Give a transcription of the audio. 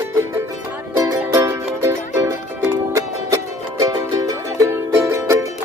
(no speech)